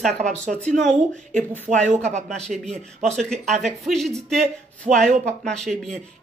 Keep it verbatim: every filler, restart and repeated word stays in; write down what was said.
Sa kapab soti nan ou e pou fwaye ou kapab mache byen. Paske avèk frijidite, fwaye ou pap mache byen.